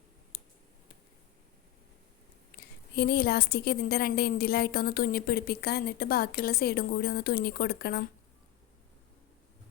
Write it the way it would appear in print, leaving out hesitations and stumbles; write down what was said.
ഇനി ഇലാസ്റ്റിക് ഇതിന്റെ രണ്ട് എൻഡിലായിട്ടൊന്ന് തുന്നി പിടിപ്പിക്കുക. എന്നിട്ട് ബാക്കിയുള്ള സൈഡും കൂടി ഒന്ന് തുന്നി കൊടുക്കണം.